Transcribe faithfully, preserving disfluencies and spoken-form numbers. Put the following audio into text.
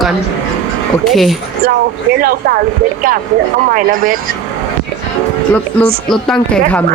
กัน โอเค เราเบสเรากากเบสกากเบสเอาใหม่นะเบส เราเราเราตั้งใจทำ